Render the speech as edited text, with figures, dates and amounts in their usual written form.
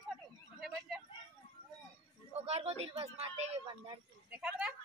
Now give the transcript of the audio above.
ओकर को दिल बस माते हुए बंदर।